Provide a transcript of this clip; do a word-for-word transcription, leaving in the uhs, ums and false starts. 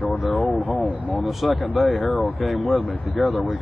Toward their old home. On the second day, Harold came with me. Together we